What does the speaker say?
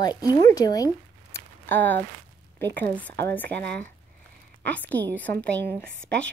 What you were doing, because I was gonna ask you something special.